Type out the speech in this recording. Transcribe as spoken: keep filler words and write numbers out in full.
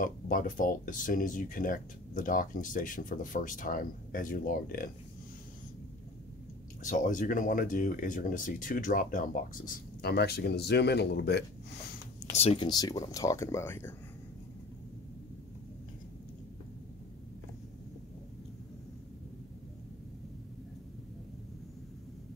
Up by default as soon as you connect the docking station for the first time as you're logged in. So all you're gonna wanna do is you're gonna see two drop-down boxes. I'm actually gonna zoom in a little bit so you can see what I'm talking about here.